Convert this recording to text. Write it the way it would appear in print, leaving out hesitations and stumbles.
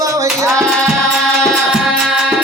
అయ్యా.